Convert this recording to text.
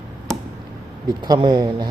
บิดข้อมือนะฮะ